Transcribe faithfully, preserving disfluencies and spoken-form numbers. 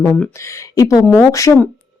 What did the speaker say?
இப்போ மோக்ஷம்.